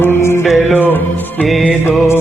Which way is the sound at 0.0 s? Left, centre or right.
Left.